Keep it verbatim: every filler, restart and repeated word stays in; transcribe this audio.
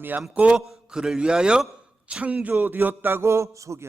말미암고 그를 위하여 창조되었다고 소개.